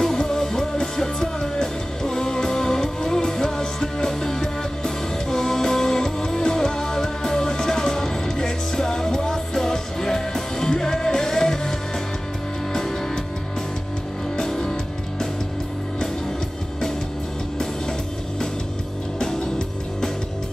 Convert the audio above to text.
Mogła być ja wcale, każdy o tym wie, ale ona chciała mieć na własność mnie. Yeah.